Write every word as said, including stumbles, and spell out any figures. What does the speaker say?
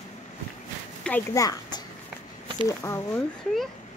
Like that. See all of three?